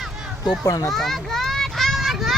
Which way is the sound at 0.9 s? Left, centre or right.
Centre.